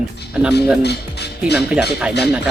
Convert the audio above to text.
นำเงินที่นำขยะไปขายนั้นนะครั